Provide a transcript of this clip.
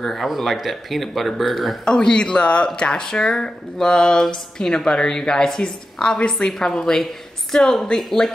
I would have liked that peanut butter burger. Oh, Dasher loves peanut butter, you guys. He's obviously probably still licking.